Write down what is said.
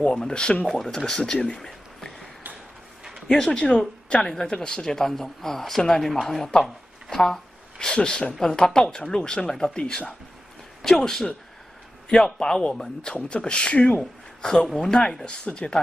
我们的生活的这个世界里面。耶稣基督降临在这个世界当中啊，圣诞节马上要到了，他是神，但是他道成肉身来到地上，就是要把我们从这个虚无和无奈的世界当。